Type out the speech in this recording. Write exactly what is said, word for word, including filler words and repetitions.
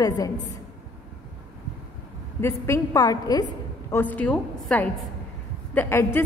Presents. This pink part is osteocytes. The adjacent